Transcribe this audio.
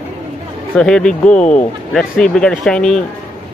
So here we go. Let's see if we get a shiny.